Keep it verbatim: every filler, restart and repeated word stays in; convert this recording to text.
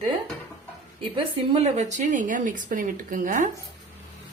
இப்போ சிம்மில் வச்சு நீங்கள் மிக்ஸ் பண்ணி விட்டுக்குங்க.